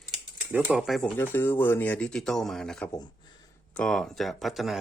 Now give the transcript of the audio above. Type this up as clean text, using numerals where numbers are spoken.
เดี๋ยวต่อไปผมจะซื้อเวอร์เนียดิจิตอลมานะครับผม ก็จะพัฒนา